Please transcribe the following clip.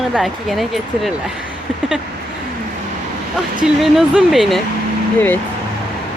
Belki gene getirirler. Ah cilve nazım beni. Evet.